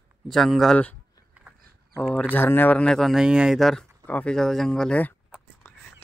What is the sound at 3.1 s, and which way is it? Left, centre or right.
Speech, centre.